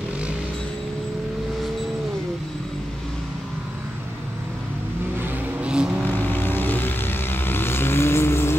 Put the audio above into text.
(no speech)